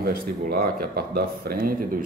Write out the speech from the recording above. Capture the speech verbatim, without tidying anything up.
Vestibular, que é a parte da frente dos